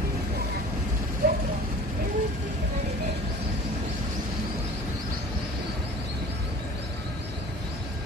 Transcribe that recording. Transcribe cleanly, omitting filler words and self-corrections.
時から午後11時までです。